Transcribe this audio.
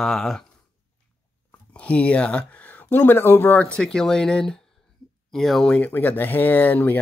He a little bit over articulated. You know, we got the hand, we